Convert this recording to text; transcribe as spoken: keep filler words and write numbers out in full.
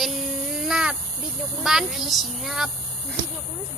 เป็นหน้า บ้านผีสิงนะครับ